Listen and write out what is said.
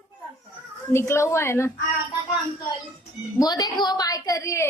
निकला हुआ है ना. वो देख, वो बाय कर रही है.